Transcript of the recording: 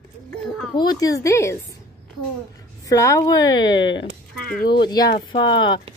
What is this? Flower. Good. Yeah, fa.